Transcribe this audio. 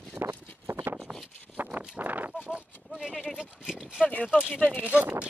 有，这里有东西，这里有东西。